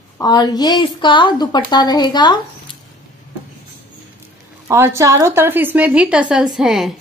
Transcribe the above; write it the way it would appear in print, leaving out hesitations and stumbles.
और ये इसका दुपट्टा रहेगा और चारों तरफ इसमें भी टसल्स हैं।